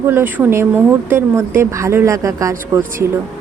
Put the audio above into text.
শুনে মুহূর্তের মধ্যে ভালো লাগা কাজ করছিল।